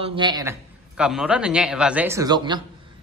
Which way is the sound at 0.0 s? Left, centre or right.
Centre.